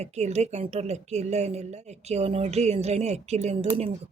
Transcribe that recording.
ಅಕ್ಕಿ ಇಲ್ರಿ, ಕಂಟ್ರೋಲ್ ಅಕ್ಕಿ ಇಲ್ಲ, ಏನಿಲ್ಲ. ಅಕ್ಕಿ ಅವ ನೋಡ್ರಿ. ಇಂದ್ರಾಣಿ ಅಕ್ಕಿಲಿಂದು ನಿಮ್ಗೆ.